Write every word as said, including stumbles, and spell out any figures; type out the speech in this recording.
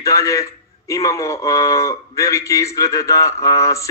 Dalje imamo velike izglede da se